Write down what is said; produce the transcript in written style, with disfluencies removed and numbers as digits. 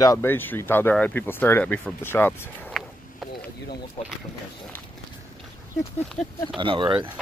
Down Main Street down there, I had people staring at me from the shops. Well, you don't look like you're from here, so. I know, right?